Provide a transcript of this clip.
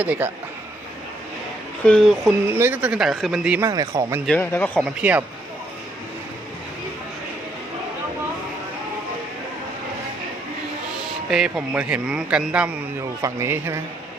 เด็กอะ คือคุณไม่ได้จะแต่คือมันดีมากเลยของมันเยอะแล้วก็ของมันเพียบ เอ้ผมเหมือนเห็นกันดั้มอยู่ฝั่งนี้ใช่ไหม